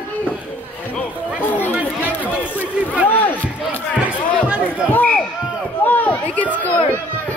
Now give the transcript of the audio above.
They can score.